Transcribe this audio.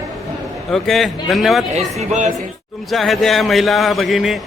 Okay, धन्यवाद. AC bus. तुमच्या आहेत या महिला भगिनी.